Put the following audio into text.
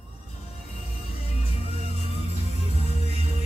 (no speech)